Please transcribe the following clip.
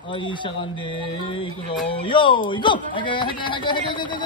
はい、しゃがんでいくぞ。よーい、ゴー。はい、はい、はい、はい、はい、はい。